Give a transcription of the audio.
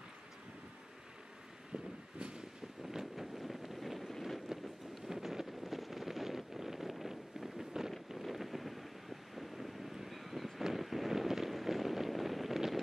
(no speech)